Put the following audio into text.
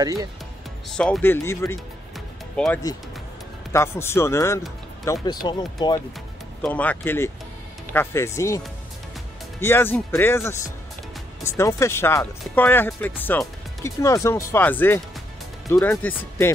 Só o delivery pode estar funcionando, então o pessoal não pode tomar aquele cafezinho. E as empresas estão fechadas. E qual é a reflexão? O que que nós vamos fazer durante esse tempo?